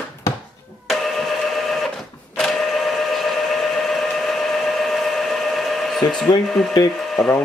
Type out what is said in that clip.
So it's going to take around